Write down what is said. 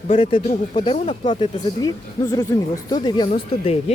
Берете другу в подарунок, платите за дві, ну зрозуміло, 199.